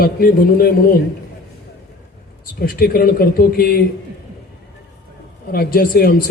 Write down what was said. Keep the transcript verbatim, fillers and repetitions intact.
बातमी बनू नये म्हणून स्पष्टीकरण करतो की राज्याचे आमचे.